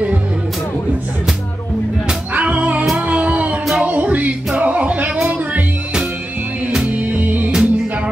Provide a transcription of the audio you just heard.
I don't want no wreath of evergreens.